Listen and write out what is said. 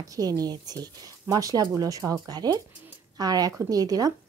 মাখিয়ে নিয়েছি মশলাগুলো সহকারে। আর এখন দিয়ে দিলাম।